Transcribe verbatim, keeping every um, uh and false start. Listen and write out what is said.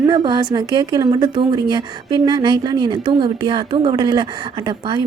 என்ன பாஸ், நான் கேட்கையில மட்டும் தூங்குறீங்க, பின்ன நைட்லாம் நீ என்னை தூங்க விட்டியா? தூங்க விடலைல. அட்ட பாவி.